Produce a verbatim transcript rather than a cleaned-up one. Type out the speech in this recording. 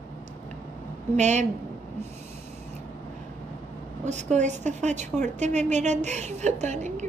मैं उसको इस दफ़ा छोड़ते हुए मेरा दिल पता नहीं क्यों।